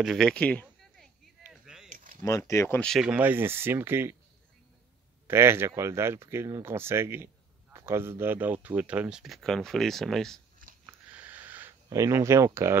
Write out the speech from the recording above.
Pode ver que manter. Quando chega mais em cima que perde a qualidade, porque ele não consegue por causa da altura. Tava me explicando, eu falei isso, mas aí não vem ao caso.